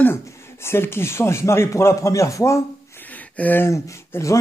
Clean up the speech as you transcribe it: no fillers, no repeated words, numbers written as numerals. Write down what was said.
Celles qui se marient pour la première fois, elles ont